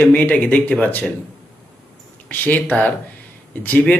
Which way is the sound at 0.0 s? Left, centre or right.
Left.